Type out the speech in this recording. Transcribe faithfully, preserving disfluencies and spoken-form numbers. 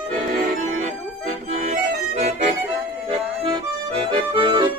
(no speech)